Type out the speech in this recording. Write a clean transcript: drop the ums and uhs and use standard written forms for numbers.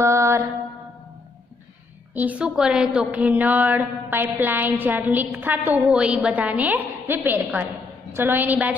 એ શું કરે? તો કે નળ, પાઇપલાઇન જ્યાં લીક થતું હોય એ બધાને રિપેર કરે. ચલો, એની બાજુ.